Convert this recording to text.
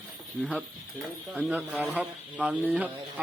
นี่ครับ อันนี้ครับตอนนี้ครับ